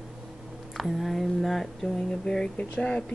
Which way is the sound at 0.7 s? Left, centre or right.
Centre.